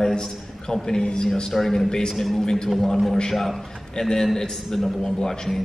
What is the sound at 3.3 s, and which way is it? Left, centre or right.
A man's voice, centre.